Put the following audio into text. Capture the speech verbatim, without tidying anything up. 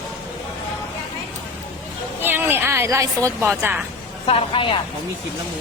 ยังนี่อ้ายไล่สดบ่จ้ะ สารใครอ่ะ ผมมีคลิปน้ำมู